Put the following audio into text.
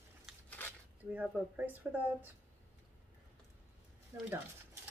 Do we have a price for that? No, we don't.